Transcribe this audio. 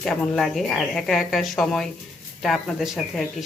কেমন লাগে। আর একা একা সময়টা আপনাদের সাথে আর কি।